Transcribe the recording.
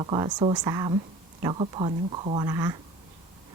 แล้วก็โซ่3แล้วก็พอ1คอนะคะ